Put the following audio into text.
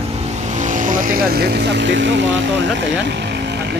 Mga tingal, latest update no mga kaunlad, ayan. At